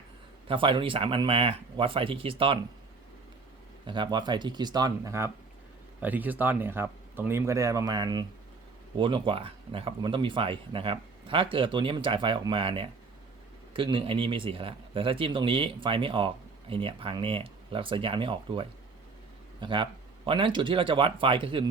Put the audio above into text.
ถ้าไฟตรงนี้ 3 อันมาวัดไฟที่คริสตัล นะครับ วัดไฟที่คริสตัลนะครับ ไฟที่คริสตัลเนี่ยครับ ตรงนี้มันก็ได้ประมาณ โวลต์กว่านะครับ มันต้องมีไฟนะครับ ถ้าเกิดตัวนี้มันจ่ายไฟออกมาเนี่ย ครึ่งหนึ่งไอ้นี่ไม่เสียแล้ว แต่ถ้าจิ้มตรงนี้ไฟไม่ออกไอเนี่ยพังแน่ แล้วสัญญาณไม่ออกด้วย นะครับ เพราะนั้นจุดที่เราจะวัดไฟก็คือ